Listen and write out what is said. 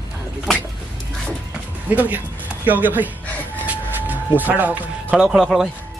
निकल गया। क्या हो गया भाई? खड़ा हो, खड़ा हो, खड़ा हो, खड़ा भाई।